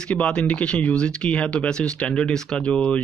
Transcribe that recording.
इसकी बात indication usage की है तो वैसे स्टैंडर्ड इसका जो